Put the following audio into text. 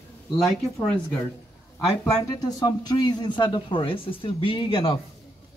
Like a forest guard, I planted some trees inside the forest, it's still big enough.